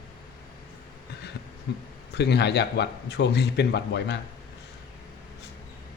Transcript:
เพิ่งหายจากหวัดช่วงนี้เป็นหวัดบ่อยมาก